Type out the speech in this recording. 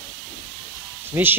Миши.